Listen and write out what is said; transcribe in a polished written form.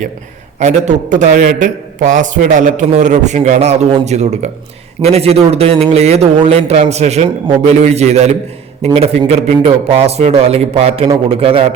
അതിന്റെ തൊട്ട് താഴെയായിട്ട് പാസ്വേഡ് അലർട്ട് എന്നൊരു ഓപ്ഷൻ കാണാം, അത് ഓൺ ചെയ്ത് കൊടുക്കുക. ഇങ്ങനെ ചെയ്ത് കൊടുത്തു കഴിഞ്ഞാൽ നിങ്ങൾ ഏത് online transaction mobile വഴി ചെയ്താലും നിങ്ങളുടെ ഫിംഗർ പ്രിൻറ്റോ പാസ്വേഡോ അല്ലെങ്കിൽ പാറ്റേണോ കൊടുക്കാതെ ആ